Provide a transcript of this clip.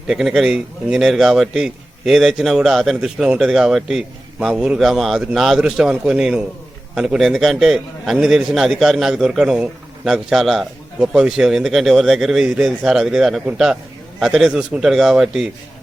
Technical engineer కాబట్టి ఏది వచ్చినా కూడా అతని దృష్టిలో ఉంటుంది. కాబట్టి మా ఊరు గ్రామ నా అదృష్టం అనుకుని నేను అనుకుంటే, ఎందుకంటే అన్ని తెలిసిన అధికారి నాకు దొరకడం నాకు చాలా గొప్ప విషయం. ఎందుకంటే ఎవరి దగ్గర ఇది లేదు సార్ అది లేదు అనుకుంటా అతడే చూసుకుంటాడు కాబట్టి.